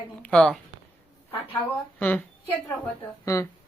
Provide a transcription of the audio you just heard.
हा. काठावर क्षेत्र होतं.